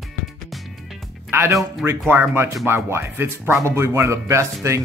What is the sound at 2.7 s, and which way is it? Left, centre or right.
Speech, right.